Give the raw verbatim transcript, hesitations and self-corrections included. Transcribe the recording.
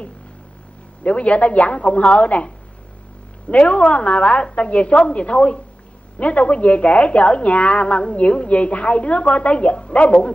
Rồi bây giờ tao dặn phòng hờ nè, nếu mà bà tao về sớm thì thôi, nếu tao có về trễ thì ở nhà mà con Diệu về thì hai đứa coi tới giờ đói bụng.